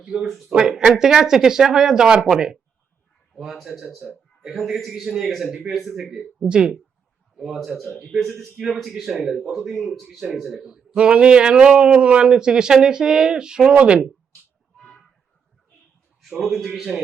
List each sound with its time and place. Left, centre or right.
0.0 s a man's voice: centre
3.5 s a man's voice: centre
10.9 s a man's voice: right
14.8 s a sound: centre
16.4 s speech: centre